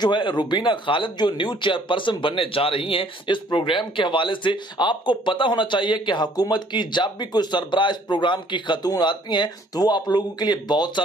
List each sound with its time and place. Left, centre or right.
0.0 s a man's voice: left
8.8 s speech: left